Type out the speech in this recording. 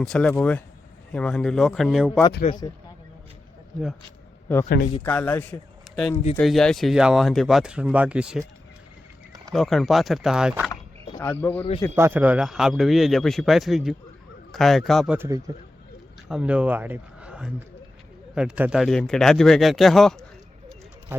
Slab હવે એમાં હંધી લોખંડ ને એવું પાથરે છે. જો લોખંડ હજી કાલ આવશે, 3 દી તો હજી આવશે. હજી આમાં હંધી પાથરવાનું બાકી છે. લોખંડ પાથરતા આજ બપોર પછી જ પાથરવાના. આપણે વીએ ગયા પછી પાથરી ગયું, ખાય ઘા પથરી ગયું. આમ જો વાડી અડધા તાળી કે હાથીભાઈ કઈ કહેો.